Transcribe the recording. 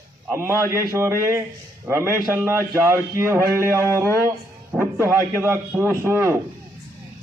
ಅಮ್ಮಾಜೇಶ್ವರಿ ರಮೇಶಣ್ಣ ಜಾರಕಿಹೊಳಿ ಅವರು ಹುಟ್ಟು ಹಾಕಿದ ಕೂಸು.